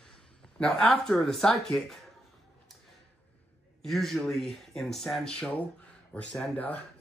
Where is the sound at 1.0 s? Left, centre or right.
Centre.